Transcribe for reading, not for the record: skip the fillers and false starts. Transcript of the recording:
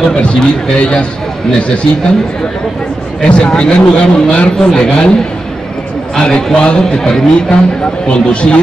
Percibir que ellas necesitan es, en primer lugar, un marco legal adecuado que permita conducir.